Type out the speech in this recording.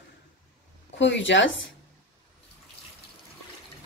koyacağız.